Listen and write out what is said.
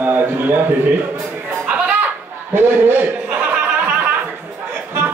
Judulnya Hehe. Apakah? Hehe.